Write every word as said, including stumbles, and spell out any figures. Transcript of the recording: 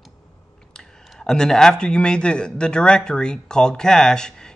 And then after you made the, the directory called cache,